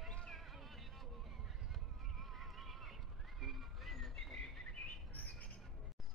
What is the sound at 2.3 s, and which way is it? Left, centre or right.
Neigh, centre.